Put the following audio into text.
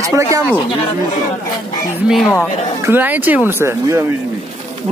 Pul ekan bu? 100 ming so'm. 100 ming. Kulrangichi bunisi? Bu ham 100 ming.